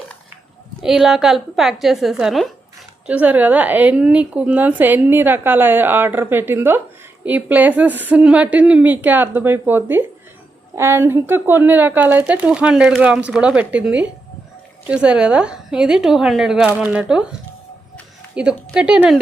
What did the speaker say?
ఇలా కలిపి ప్యాక్ చేసేసాను. చూసారు కదా ఎన్ని కుందన్స్ ఎన్ని రకాల ఆర్డర్ పెట్టిందో. ఈ ప్లేసెస్ని బట్టి మీకే అర్థమైపోద్ది. అండ్ ఇంకా కొన్ని రకాలైతే 200 గ్రామ్స్ కూడా పెట్టింది. చూసారు కదా, ఇది 200 గ్రామ్ అన్నట్టు. ఇది ఒక్కటేనండి.